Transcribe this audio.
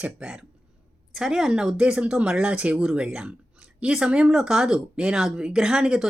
చెప్పారు. సరే అన్న ఉద్దేశంతో మరలా చేవూరు వెళ్ళాం. ఈ సమయంలో కాదు, నేను ఆ విగ్రహానికి.